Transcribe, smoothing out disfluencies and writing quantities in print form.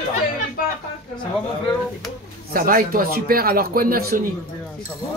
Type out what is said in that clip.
Ça va, mon frérot? Ça va et toi, super. Alors quoi de neuf, Sony? Ça va.